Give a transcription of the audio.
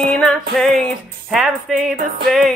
I changed, haven't stayed the same.